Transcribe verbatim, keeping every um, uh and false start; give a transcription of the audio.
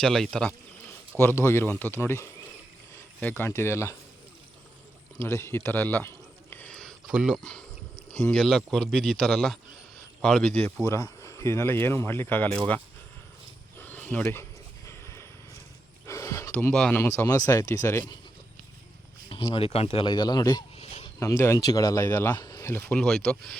ಎಲ್ಲ ಈ ಥರ ಕೊರೆದು ಹೋಗಿರುವಂಥದ್ದು ನೋಡಿ, ಹೇಗೆ ಕಾಣ್ತಿದೆ ಎಲ್ಲ ನೋಡಿ. ಈ ಥರ ಎಲ್ಲ ಫುಲ್ಲು ಹೀಗೆಲ್ಲ ಕೊರ್ದು ಬಿದ್ದು ಈ ಥರ ಎಲ್ಲ ಪಾಳು ಬಿದ್ದಿದೆ ಪೂರ. ಇದನ್ನೆಲ್ಲ ಏನೂ ಮಾಡಲಿಕ್ಕಾಗಲ್ಲ ಇವಾಗ ನೋಡಿ. ತುಂಬ ನಮಗೆ ಸಮಸ್ಯೆ ಆಯ್ತು ಈ ಸರಿ. ನೋಡಿ, ಕಾಣ್ತಿದೆಲ್ಲ ಇದೆಲ್ಲ ನೋಡಿ, ನಮ್ಮದೇ ಹಂಚುಗಳೆಲ್ಲ ಇದೆಲ್ಲ ಎಲ್ಲ ಫುಲ್ ಹೋಯಿತು.